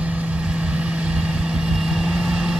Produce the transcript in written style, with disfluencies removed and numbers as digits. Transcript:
(no speech)